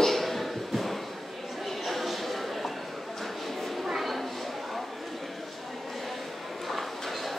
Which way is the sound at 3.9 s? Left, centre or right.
Centre.